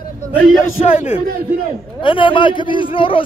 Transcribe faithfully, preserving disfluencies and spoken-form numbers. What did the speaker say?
እሺ አይልም። እኔ mic ቢይዝ ኖሮ።